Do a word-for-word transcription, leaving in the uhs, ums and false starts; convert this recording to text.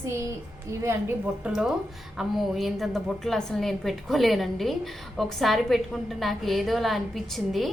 ఇవే అండి బుట్టలు. అమ్మో, ఇంతంత బుట్టలు అసలు నేను పెట్టుకోలేనండి. ఒకసారి పెట్టుకుంటే నాకు ఏదోలా అనిపించింది.